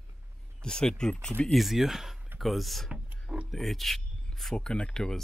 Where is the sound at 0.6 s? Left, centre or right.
Centre.